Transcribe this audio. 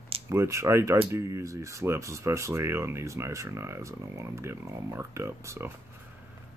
Which I do use these slips, especially on these nicer knives. I don't want them getting all marked up, so.